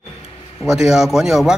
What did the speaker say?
Và thì có nhiều bác.